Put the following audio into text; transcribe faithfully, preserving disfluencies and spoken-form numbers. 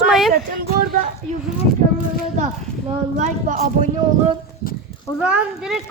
Unutmayın. Like atın. Bu arada Yusuf'un kanalına da like ve abone olun. O zaman direkt.